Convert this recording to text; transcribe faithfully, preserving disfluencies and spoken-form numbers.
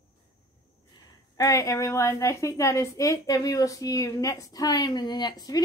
Alright, everyone, I think that is it, and we will see you next time in the next video.